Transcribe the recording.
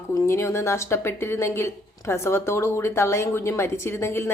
കുഞ്ഞിനെ ഒന്ന് നഷ്ടപ്പെട്ടിരുന്നെങ്കിൽ, പ്രസവത്തോടു കൂടി തള്ളയും കുഞ്ഞും മരിച്ചിരുന്നെങ്കിൽ.